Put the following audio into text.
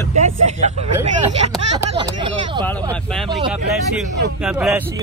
That's it. Let me go follow my family. God bless you. God bless you.